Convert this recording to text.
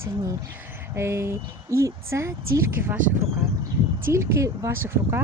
Ні. І це тільки в ваших руках. Тільки в ваших руках.